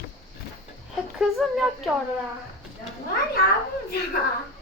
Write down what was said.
Ya kızım yok ki orada. Var ya burada.